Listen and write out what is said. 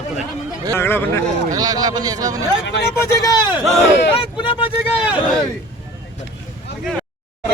ಅಗಲ ಬನ್ನಿ, ಅಗಲ ಬನ್ನಿ.